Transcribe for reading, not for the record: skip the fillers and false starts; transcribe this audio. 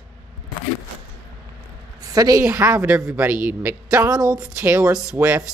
So there you have it, everybody. McDonald's Taylor Swift.